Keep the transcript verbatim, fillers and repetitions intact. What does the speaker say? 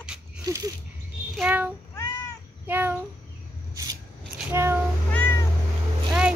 Ngao. Ngao. Ngao.